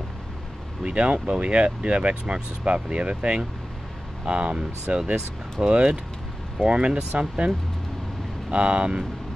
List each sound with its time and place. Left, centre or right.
0.8 s speech: right